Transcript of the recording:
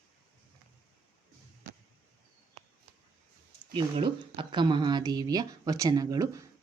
ಇವುಗಳು ಅಕ್ಕ ಮಹಾದೇವಿಯ ವಚನಗಳು.